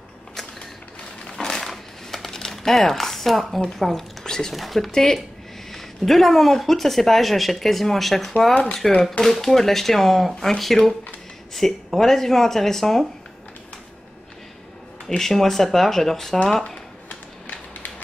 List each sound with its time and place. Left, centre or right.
1.2 s crushing: centre
2.0 s speech: centre
4.6 s speech: centre
4.9 s speech: centre
15.0 s speech: centre
16.6 s a sound: left